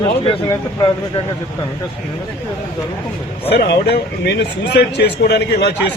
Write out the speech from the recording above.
Investigation అయితే ప్రాథమికంగా చెప్తాను, ఇంకా ఇన్వెస్టిగేషన్ జరుగుతుంది. సార్, ఆవిడ నేను సూసైడ్ చేసుకోవడానికి ఇలా.